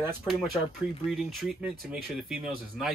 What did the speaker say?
That's pretty much our pre-breeding treatment to make sure the females is nice.